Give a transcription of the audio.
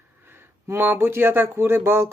Мабуть, я таку рибалку.